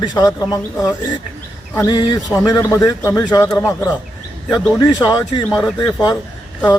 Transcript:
शाळा क्रमांक 1 आणि स्वामीनगरमध्ये तमिळ शाळा क्रमांक 11 या दोन्ही शाळाची इमारती फार